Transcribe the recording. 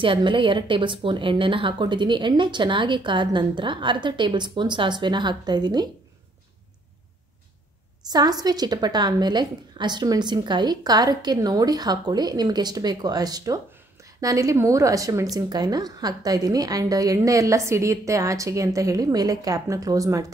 ಆದಮೇಲೆ 2 table spoon ಎಣ್ಣೆನ ಹಾಕ್ಕೊಂಡಿದ್ದೀನಿ. ಎಣ್ಣೆ ಚೆನ್ನಾಗಿ ಕಾದ ನಂತರ ಅರ್ಧ ಟೇಬಲ್ ಸ್ಪೂನ್ ಸಾಸಿವೆನ ಹಾಕ್ತಾಯಿದ್ದೀನಿ. ಸಾಸಿವೆ ಚಿಟಪಟ ಆದಮೇಲೆ ಹಸಿರು ಮೆಣಸಿನ್ಕಾಯಿ ಖಾರಕ್ಕೆ ನೋಡಿ ಹಾಕ್ಕೊಳ್ಳಿ, ನಿಮಗೆ ಎಷ್ಟು ಬೇಕೋ ಅಷ್ಟು. ನಾನಿಲ್ಲಿ 3 ಹಸಿರು ಮೆಣಸಿನ್ಕಾಯಿನ ಹಾಕ್ತಾಯಿದ್ದೀನಿ. ಆ್ಯಂಡ್ ಎಣ್ಣೆ ಎಲ್ಲ ಸಿಡಿಯುತ್ತೆ ಆಚೆಗೆ ಅಂತ ಹೇಳಿ ಮೇಲೆ ಕ್ಯಾಪ್ನ ಕ್ಲೋಸ್ ಮಾಡ್ತಾ.